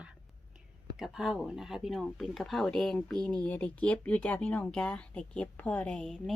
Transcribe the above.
กะเพรานะคะ พี่น้องเป็นกะเพราแดงปีนี้ได้เก็บอยู่จ้าพี่น้องจ้าได้เก็บพอได้ใน